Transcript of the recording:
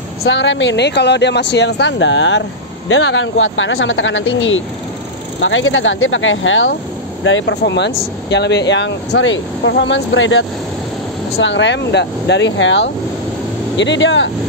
Selang rem ini kalau dia masih yang standar, dia nggak akan kuat panas sama tekanan tinggi. Makanya kita ganti pakai Hell dari performance yang lebih, performance braided selang rem dari Hell. Jadi dia